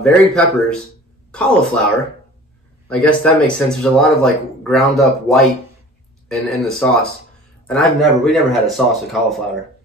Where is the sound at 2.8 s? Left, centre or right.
Centre.